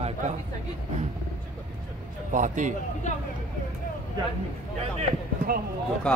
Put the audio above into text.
Harika. Fatih. Gökhan.